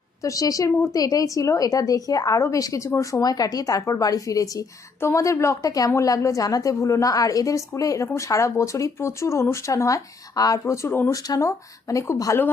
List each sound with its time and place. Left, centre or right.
0.2 s a woman's voice: left
4.9 s speech: left
5.6 s a woman's voice: left